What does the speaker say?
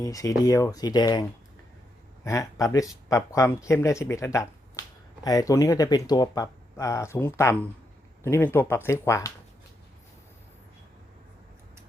สีเดียว สีแดง นะฮะปรับความเข้มได้ 11 ระดับ ไอ้ตัวนี้ก็จะเป็นตัวปรับ สูงต่ำตัวนี้เป็นตัวปรับซ้ายขวา